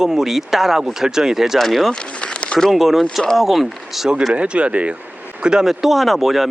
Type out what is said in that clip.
건물이 있다라고 결정이 되잖아요. 그런 거는 조금 저기를 해줘야 돼요. 그 다음에 또 하나 뭐냐면.